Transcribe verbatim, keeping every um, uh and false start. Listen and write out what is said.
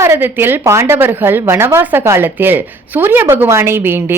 பாரதத்தில் பாண்டவர்கள் வனவாச காலத்தில் சூரிய பகவானை வேண்டி.